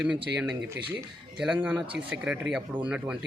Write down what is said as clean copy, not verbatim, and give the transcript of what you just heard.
Implement చేయండి అని చెప్పేసి తెలంగాణ చీఫ్ సెక్రటరీ అప్పుడు ఉన్నటువంటి.